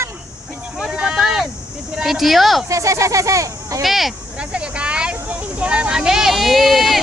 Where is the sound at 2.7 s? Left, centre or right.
Right.